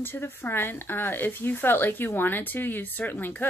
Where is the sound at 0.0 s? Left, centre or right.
Left.